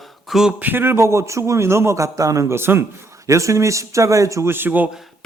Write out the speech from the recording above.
그 피를 보고 죽음이 넘어갔다는 것은 예수님이 십자가에 죽으시고